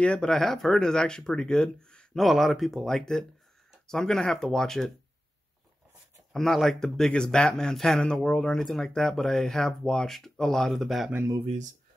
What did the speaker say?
Yet, but I have heard it's actually pretty good. I know a lot of people liked it, so I'm gonna have to watch it. I'm not like the biggest Batman fan in the world or anything like that, but I have watched a lot of the Batman movies.